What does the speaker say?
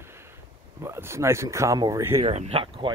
But it's nice and calm over here. I'm not quite